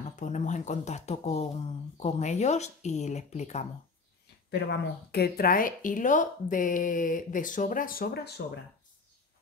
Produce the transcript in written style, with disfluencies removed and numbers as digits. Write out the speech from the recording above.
Nos ponemos en contacto con ellos y le explicamos. Pero vamos, que trae hilo de sobra, sobra, sobra.